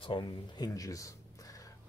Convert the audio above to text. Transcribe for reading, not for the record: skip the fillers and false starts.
On hinges.